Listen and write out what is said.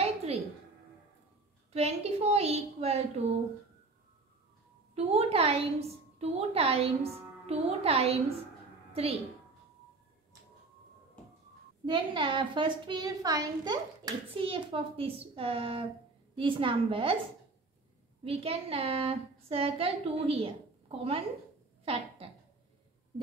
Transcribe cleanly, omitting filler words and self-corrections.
3. 24 equal to 2 times 2 times 2 times 3. Then first we will find the HCF of these numbers. We can circle 2 here, common factor.